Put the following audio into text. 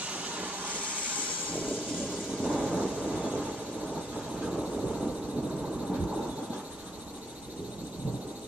(no speech)